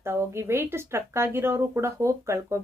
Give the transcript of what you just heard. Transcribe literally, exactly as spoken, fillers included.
ಹೋಗಿ. Weight struck ಆಗಿರೋರು ಕೂಡ ಹೋಪ್ ಕಳ್ಕೊ.